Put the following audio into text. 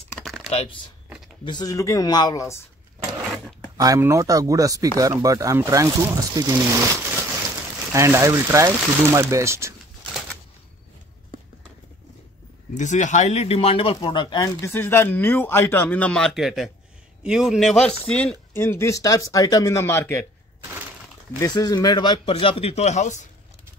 Types. This is looking marvelous. I am not a good speaker, but I am trying to speak in English and I will try to do my best. This is a highly demandable product and this is the new item in the market. You never seen in this types item in the market. This is made by Prajapati Toy House.